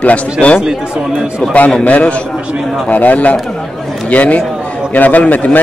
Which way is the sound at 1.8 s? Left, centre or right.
Left.